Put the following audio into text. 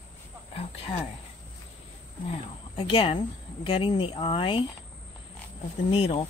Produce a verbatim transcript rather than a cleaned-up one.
Okay. Now, again, getting the eye of the needle.